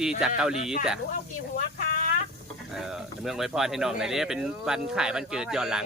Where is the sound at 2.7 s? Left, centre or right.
Centre.